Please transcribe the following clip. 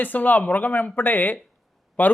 ఆ మృగం వెంపటే.